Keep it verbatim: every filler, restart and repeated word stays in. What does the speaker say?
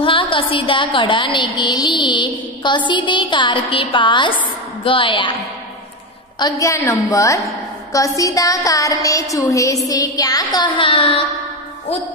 चूहा कसीदा कढ़ाने के लिए कसीदेकार के पास गया। અગિયાર નંબર, कसीदाकार ने चूहे से क्या कहा?